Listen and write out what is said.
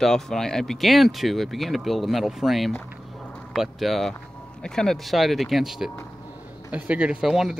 Stuff, and I began to build a metal frame, but I kind of decided against it. I figured if I wanted